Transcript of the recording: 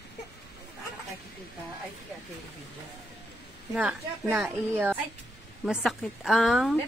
Na iya. Masakit ang.